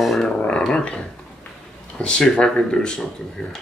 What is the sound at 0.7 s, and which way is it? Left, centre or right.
Speech, centre.